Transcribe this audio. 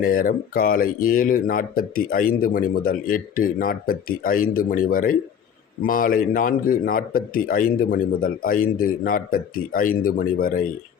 நேரம் காலை 7:45 மணி முதல் 8:45 மணி வரை, மாலை 4:45 மணி முதல் 5:45 மணி வரை.